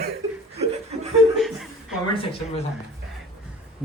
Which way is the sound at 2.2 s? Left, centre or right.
Centre.